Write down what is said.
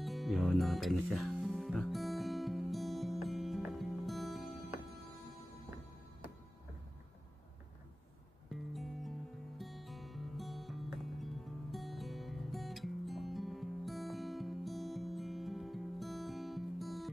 Yun, namatay na siya.